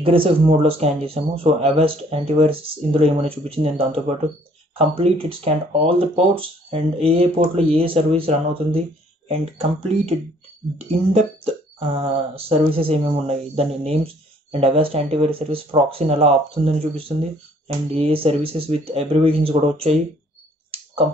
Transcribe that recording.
Aggressive మోడ్లో scan చేసాము. So Avast antivirus ఇందులో ఏమైనా చూపించింది. అండ్ దాంతోపాటు complete it scan all the ports and A A పోర్ట్లో A service run అవుతుంది and complete in depth services ఏమేమి ఉన్నాయి దాని names and Avast antivirus service ప్రాక్సీని ఎలా ఆపుతుందని చూపిస్తుంది. And A services with abbreviations కూడా వచ్చాయి.